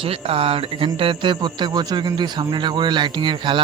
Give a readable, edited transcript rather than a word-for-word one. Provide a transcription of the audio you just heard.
আর এখানটাতে প্রত্যেক বছর কিন্তু এই সামনেটা করে লাইটিংয়ের খেলা।